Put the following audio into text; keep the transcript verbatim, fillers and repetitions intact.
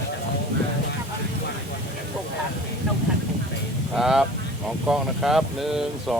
ครับมองกล้องนะครับหนึ่งสอง